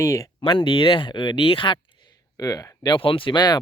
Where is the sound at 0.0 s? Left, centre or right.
Left.